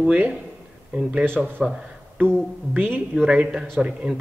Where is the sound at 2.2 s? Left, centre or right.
Right.